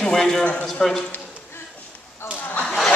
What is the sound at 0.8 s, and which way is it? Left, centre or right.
Speech, centre.